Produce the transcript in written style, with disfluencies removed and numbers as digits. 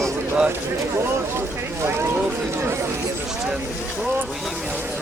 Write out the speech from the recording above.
Благодаті, окроплення водою священною, во ім'я.